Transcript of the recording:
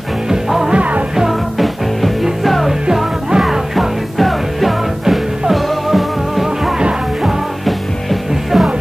Oh, how come you're so dumb? How come you're so dumb? Oh, how come you're so